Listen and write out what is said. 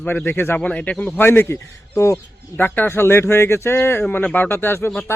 বাইরে দেখে যাবো না, এটা কিন্তু হয় নাকি? তো ডাক্তার আসা লেট হয়ে গেছে, মানে 12টাতে আসবে বা।